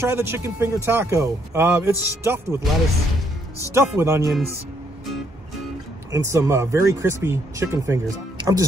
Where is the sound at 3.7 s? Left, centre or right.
Centre.